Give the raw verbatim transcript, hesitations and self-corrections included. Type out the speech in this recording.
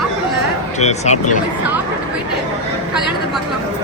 சரி, சாப்பிடலாம். சாப்பிட்டுட்டு போயிட்டு கல்யாணத்தை பார்க்கலாம்.